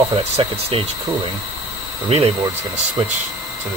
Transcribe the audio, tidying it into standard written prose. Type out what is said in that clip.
For that second stage cooling, the relay board is going to switch to the